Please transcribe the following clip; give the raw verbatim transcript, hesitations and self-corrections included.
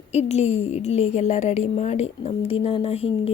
Idli ಇಡ್ಲಿಗೆಲ್ಲ ready ಮಾಡಿ ನಮ್ಮ ದಿನಾನ ಹೀಗೆ.